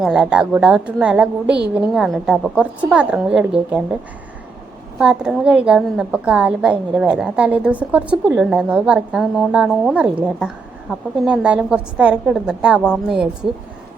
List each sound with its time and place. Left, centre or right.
0.0 s a woman's voice: centre
4.9 s a woman's voice: centre